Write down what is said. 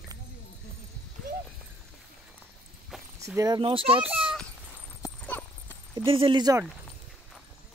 So there are no steps. There is a lizard.